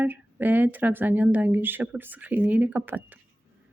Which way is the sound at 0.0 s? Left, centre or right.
Centre.